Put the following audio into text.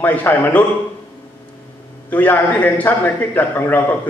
ไม่ใช่มนุษย์ ตัวอย่างที่เห็นชัดในคริสตจักรของเราก็คือ